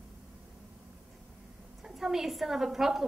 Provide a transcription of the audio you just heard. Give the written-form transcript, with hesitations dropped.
Don't tell me you still have a problem.